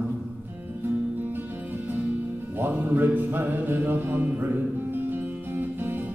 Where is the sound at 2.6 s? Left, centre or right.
Right.